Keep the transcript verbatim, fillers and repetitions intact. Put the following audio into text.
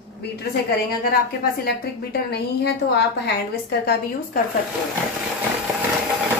Beater से करेंगे। अगर आपके पास इलेक्ट्रिक बीटर नहीं है तो आप हैंड विस्कर का भी यूज कर सकते हो।